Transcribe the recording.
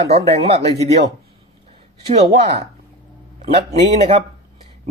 ร้อนแรงมากเลยทีเดียว เชื่อว่า นัดนี้นะครับ